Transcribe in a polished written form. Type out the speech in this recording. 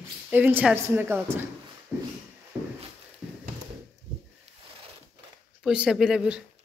Evin içərisində qalacaq. Bu isə belə bir.